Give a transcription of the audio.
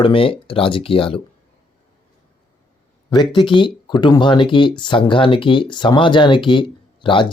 రాజకీయాలు. వ్యక్తికి, కుటుంబానికి, సంఘానికి, సమాజానికి.